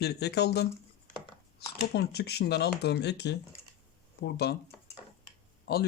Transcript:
Bir ek aldım. Stopun çıkışından aldığım eki buradan.